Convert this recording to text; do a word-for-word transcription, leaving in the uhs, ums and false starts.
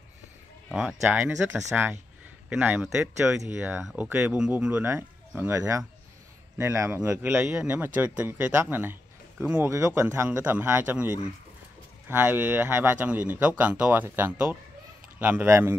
Đó, trái nó rất là sai. Cái này mà Tết chơi thì ok bum bum luôn đấy, mọi người thấy không? Nên là mọi người cứ lấy, nếu mà chơi từng cây tắc này này, cứ mua cái gốc cần thăng cứ tầm hai trăm nghìn, hai hai ba trăm nghìn, gốc càng to thì càng tốt. Làm về mình.